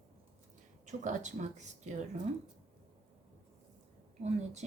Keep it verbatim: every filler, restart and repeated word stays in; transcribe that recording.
Çok açmak istiyorum. Onun için.